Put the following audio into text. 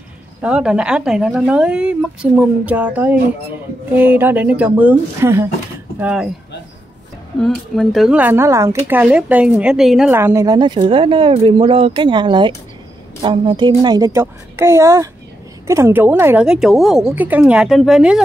Đó, rồi nó add này nó nới maximum cho tới cái đó để nó cho mướn. Rồi. Ừ, mình tưởng là nó làm cái clip đây, thằng Eddie nó làm này là nó sửa, nó remodel cái nhà lại, làm thêm cái này để cho cái thằng chủ này là cái chủ của cái căn nhà trên Venice.